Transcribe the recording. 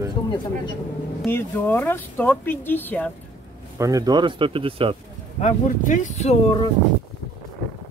Что у меня там дешево? Помидора 150. Помидоры 150. Огурцы 40.